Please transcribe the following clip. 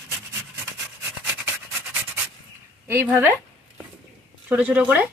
এইভাবে ছোট ছোট করে।